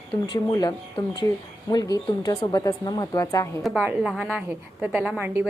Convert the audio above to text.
तुमची मुलं, तुमची मुलगी तुमच्यासोबत असणं महत्त्वाचं आहे. बाळ लहान आहे तर त्याला मांडीवर.